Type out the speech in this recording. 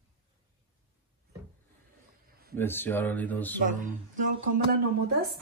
بسیار عالی دوستان. دال کاملا آماده است.